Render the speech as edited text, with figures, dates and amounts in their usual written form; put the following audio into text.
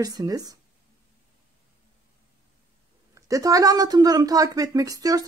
Detaylı anlatımlarımı takip etmek istiyorsanız.